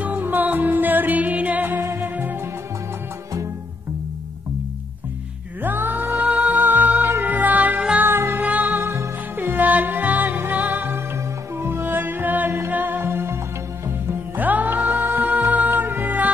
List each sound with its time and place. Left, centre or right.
0.0 s music: right
1.8 s music: right
2.0 s music: right
5.6 s music: right
8.1 s music: right
11.5 s music: right
14.4 s music: right